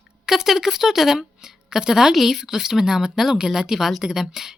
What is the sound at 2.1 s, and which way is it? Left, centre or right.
A woman's voice, centre.